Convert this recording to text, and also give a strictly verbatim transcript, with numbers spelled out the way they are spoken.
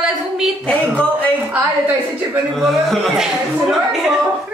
Ela vomita. É igual, é igual. Ai, ele tá incentivando em bulimia. Isso não é bom.